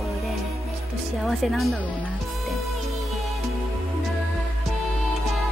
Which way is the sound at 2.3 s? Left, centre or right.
Centre.